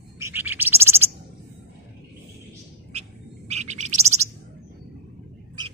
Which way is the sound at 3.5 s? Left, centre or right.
Right.